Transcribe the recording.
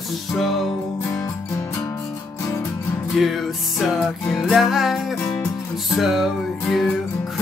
Soul. You suck in life, so you.